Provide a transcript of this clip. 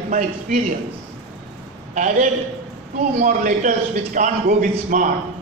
My experience added two more letters which can't go with smart.